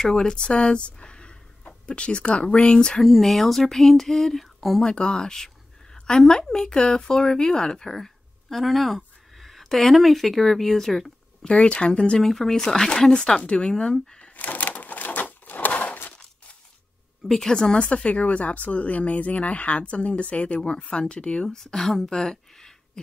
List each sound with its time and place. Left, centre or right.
0.1 s speech: centre
3.0 s speech: centre
4.8 s speech: centre
11.4 s speech: left
14.3 s a sound: left
17.2 s speech: centre
17.7 s speech: left
21.5 s speech: centre